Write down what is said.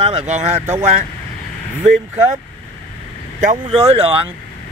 Bà con ha, tốt quá. Viêm khớp, chống rối loạn.